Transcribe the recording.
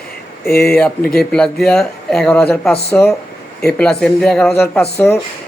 এই আপনি এ প্লাস দিয়া 11,500, এ প্লাস এম দিয়ে 11,500।